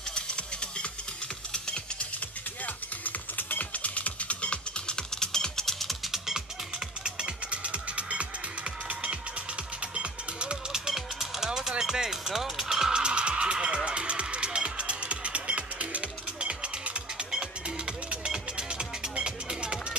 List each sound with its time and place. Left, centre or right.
0.1 s music: left
2.6 s music: left
4.8 s music: centre
6.1 s music: centre
7.2 s music: right
9.9 s music: right
10.9 s music: centre
12.9 s music: right